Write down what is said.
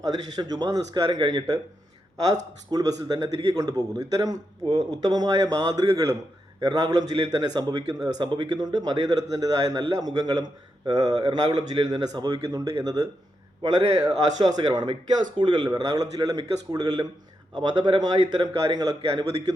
അതിനുശേഷം ജുമാ നിസ്കാരം കഴിഞ്ഞിട്ട് ആ സ്കൂൾ ബസ്സിൽ തന്നെ തിരികെ കൊണ്ടുപോകുന്നു. ഇത്തരം ഉത്തമമായ മാതൃകകളും എറണാകുളം ജില്ലയിൽ തന്നെ സംഭവിക്കുന്നുണ്ട്. മതേതരത്തിന്റെതായ നല്ല മുഖങ്ങളും എറണാകുളം ജില്ലയിൽ തന്നെ സംഭവിക്കുന്നുണ്ട് എന്നത് വളരെ ആശ്വാസകരമാണ്. മിക്ക സ്കൂളുകളിലും, എറണാകുളം ജില്ലയിലെ മിക്ക സ്കൂളുകളിലും മതപരമായ ഇത്തരം കാര്യങ്ങളൊക്കെ അനുവദിക്കുന്നു.